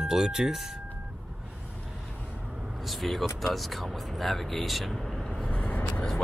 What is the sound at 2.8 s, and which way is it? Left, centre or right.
Speech, centre.